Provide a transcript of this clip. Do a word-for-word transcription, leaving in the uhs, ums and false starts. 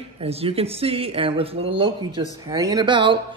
As you can see, and with little Loki just hanging about.